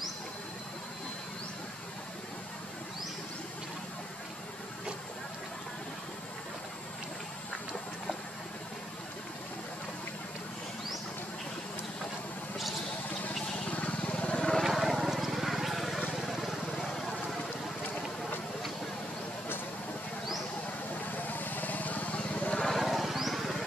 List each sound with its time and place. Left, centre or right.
13.7 s vehicle: left
14.6 s vehicle: centre
21.3 s vehicle: left
22.8 s a sound: centre